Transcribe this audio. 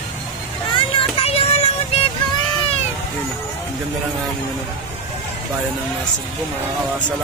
Ano, tayo lang dito eh. Yun, ang ganda lang aming ano, bayan ng Nasugbu, mga kawasala.